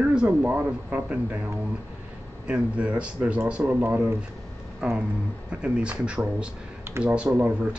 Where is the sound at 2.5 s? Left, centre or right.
Centre.